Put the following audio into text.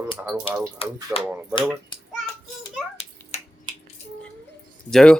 સારું સારું સારું જ કરવાનું, બરોબર? જયું.